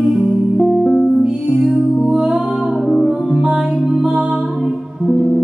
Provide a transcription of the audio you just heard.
If you were on my mind.